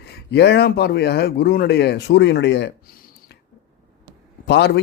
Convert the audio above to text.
ஏழாம் பார்வையாக குருவினுடைய சூரியனுடைய பார்வை.